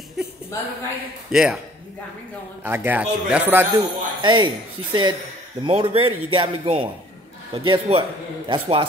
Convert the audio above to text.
Motivator? Yeah. You got me going. I got you. That's what I do. Hey, she said, the motivator, you got me going. But guess what? That's why I